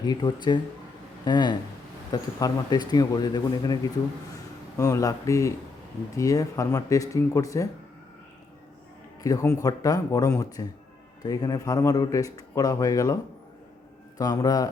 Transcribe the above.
Hit হচ্ছে। হ্যাঁ, তাতে ফার্মার টেস্টিংও করছে। দেখুন এখানে কিছু লাকড়ি দিয়ে ফার্মার টেস্টিং করছে, কীরকম ঘরটা গরম হচ্ছে। তো এখানে ফার্মারও টেস্ট করা হয়ে গেল। তো আমরা।